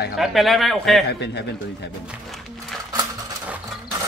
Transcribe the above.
ใช้เป็นแล้วไหมโอเค ใช้เป็นตัวนี้ใช้เป็น